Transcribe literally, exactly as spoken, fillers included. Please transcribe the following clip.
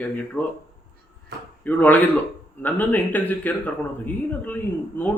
ಕೇರ್ಗೆ ಇಟ್ಟರು. ಇವಳು ಒಳಗಿದ್ಲು. ನನ್ನನ್ನು ಇಂಟೆನ್ಸಿವ್ ಕೇರ್ ಕರ್ಕೊಂಡು ಹೋದ್ರು. ಏನದ್ರಲ್ಲಿ ಹಿಂಗೆ ನೋಡಿ.